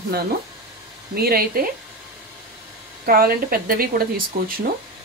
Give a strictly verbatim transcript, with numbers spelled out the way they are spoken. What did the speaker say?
మీరైతే కావాలంటే పెద్దవి కూడా తీసుకోవచ్చును.